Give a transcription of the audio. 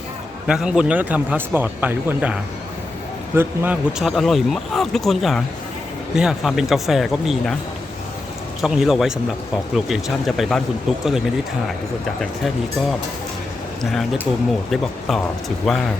นะข้างบนก็จะทำพาสปอร์ตไปทุกคนจ๋า เลิศมากรสชาติอร่อยมากทุกคนจ๋า เนี่ยความเป็นกาแฟก็มีนะ ช่องนี้เราไว้สำหรับบอก location จะไปบ้านคุณตุ๊กก็เลยไม่ได้ถ่ายทุกคนจ๋าแต่แค่นี้ก็ นะฮะได้โปรโมทได้บอกต่อถือว่า